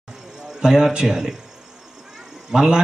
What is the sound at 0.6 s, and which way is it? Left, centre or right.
Speech, centre.